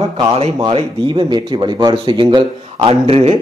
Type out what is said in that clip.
காலை மாலை தீபம் ஏற்றி வழிபாடு செய்யுங்கள். அன்று.